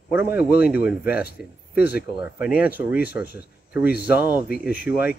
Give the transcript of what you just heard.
What am I willing to invest in physical or financial resources to resolve the issue I